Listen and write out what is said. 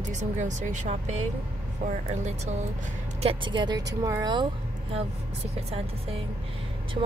Do some grocery shopping for our little get together tomorrow. We have a Secret Santa thing tomorrow.